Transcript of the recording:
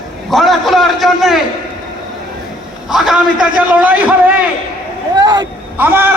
গড়ে তোলার জন্য আগামীতে যে লড়াই হবে, আমার।